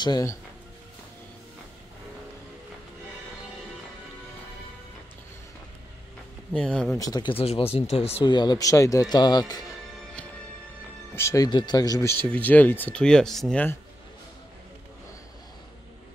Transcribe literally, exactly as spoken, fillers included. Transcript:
Czy... Nie wiem, czy takie coś Was interesuje, ale przejdę tak. Przejdę tak, żebyście widzieli, co tu jest, nie?